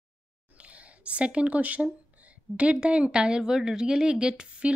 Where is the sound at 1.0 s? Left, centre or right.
Right.